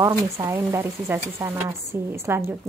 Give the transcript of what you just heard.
Misahin dari sisa-sisa nasi. Selanjutnya.